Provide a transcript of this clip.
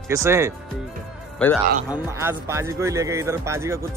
कैसे है? ठीक है। भाई, हम आज पाजी को ही लेके इधर, पाजी का कुछ।